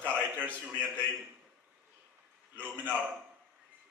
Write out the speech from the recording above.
Writers യൂണിയന്റെയും Luminar.